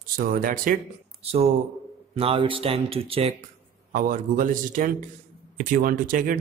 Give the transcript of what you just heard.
So that's it. So now it's time to check our Google Assistant. If you want to check it,